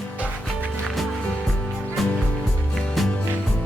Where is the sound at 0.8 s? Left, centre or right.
Centre.